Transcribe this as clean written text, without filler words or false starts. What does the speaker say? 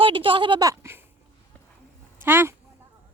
Dito ka sa baba. Ha?